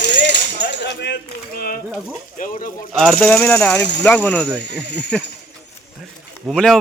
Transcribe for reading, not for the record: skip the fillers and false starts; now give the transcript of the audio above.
अर्ध गमेला ना आणि ब्लॉग बनवतोय. घुमल्या.